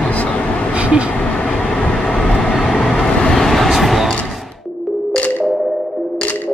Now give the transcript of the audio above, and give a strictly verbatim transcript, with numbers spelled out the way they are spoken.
So works flawless.